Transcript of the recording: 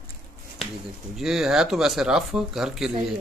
ये देखो, ये है तो वैसे रफ घर के लिए।